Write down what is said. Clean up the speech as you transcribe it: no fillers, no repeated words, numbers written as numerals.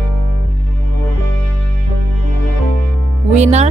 Winner.